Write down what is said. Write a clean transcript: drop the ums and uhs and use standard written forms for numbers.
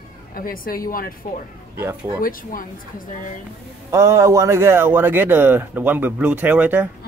Okay, so you wanted four. Yeah, four. Which ones? Because they're. Oh, I wanna get the one with blue tail right there.